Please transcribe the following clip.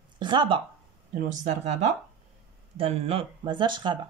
Rabat. واش زار Rabat؟ Non، ما زارش Rabat.